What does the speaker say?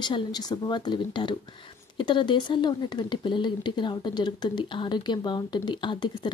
దేశాల నుంచి శుభవార్తలు వింటారు. ఇతర దేశాల్లో ఉన్నటువంటి పిల్లలు ఇంటికి రావడం జరుగుతుంది. ఆరోగ్యం బాగుంటుంది. ఆర్థిక